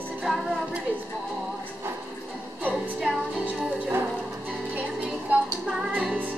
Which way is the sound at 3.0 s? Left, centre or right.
Centre.